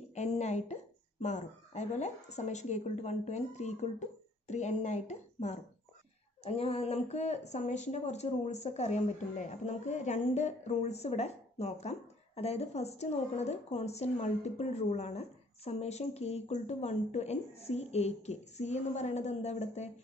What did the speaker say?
N ആയിട്ട് മാറും. അതേപോലെ summation k equal to 1 to n three equal to three n ആയിട്ട് മാറും. നമുക്ക് സമ്മേഷന്റെ കുറച്ച് റൂൾസൊക്കെ അറിയാൻ പറ്റുമല്ലേ? അപ്പോൾ നമുക്ക് രണ്ട് റൂൾസ് ഇവിടെ നോക്കാം. അതായത് ഫസ്റ്റ് നോക്കുന്നത് constant multiple റൂളാണ്. Summation k equal to 1 to n C A k. C എന്ന് പറയുന്നത് എന്താ ഇവിടുത്തെ?